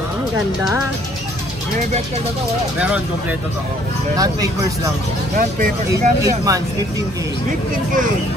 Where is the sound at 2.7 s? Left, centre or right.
Centre.